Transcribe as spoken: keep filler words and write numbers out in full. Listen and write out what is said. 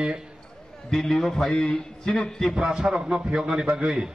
Delhi o phai chini Tiprasa rokno phiyoknani bagwi.